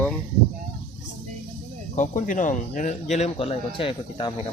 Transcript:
ม ขอบคุณพี่น้องอย่าลืมกดไลค์กดแชร์กดติดตามให้กับ